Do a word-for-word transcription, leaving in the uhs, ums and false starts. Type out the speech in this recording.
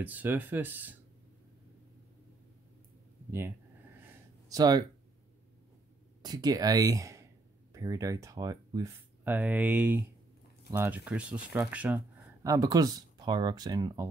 Surface. Yeah. So to get a peridotite with a larger crystal structure, uh, because pyroxene